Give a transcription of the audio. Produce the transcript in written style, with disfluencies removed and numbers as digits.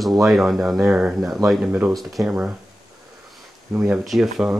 There's a light on down there, and that light in the middle is the camera. And we have a geophone.